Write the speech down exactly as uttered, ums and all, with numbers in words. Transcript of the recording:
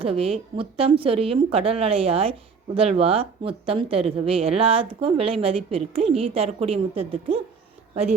முத்தம் சொரியும் கடலலையாய் முதல்வா முத்தம் தருகவே. எல்லாத்துக்கும் விலை மதிப்பு இருக்குது, நீ தரக்கூடிய முத்தத்துக்கு மதி.